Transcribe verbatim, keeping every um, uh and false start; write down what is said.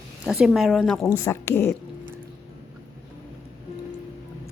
Kasi mayroon akong sakit.